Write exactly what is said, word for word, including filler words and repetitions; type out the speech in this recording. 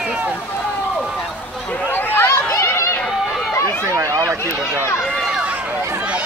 It seems like all our kids are jogging.